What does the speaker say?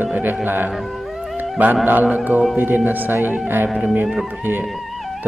រះឡើង បានដល់នគរពារាណសី ឯព្រះមានព្រះភាគ។